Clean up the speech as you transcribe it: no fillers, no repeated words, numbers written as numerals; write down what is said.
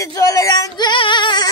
चले जान्छ।